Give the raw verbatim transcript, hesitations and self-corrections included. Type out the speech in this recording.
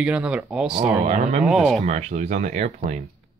You get another All-Star one. Oh, I remember this Oh. commercial. He was on the airplane.